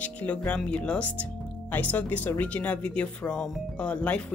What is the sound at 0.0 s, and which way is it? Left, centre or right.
Music, left.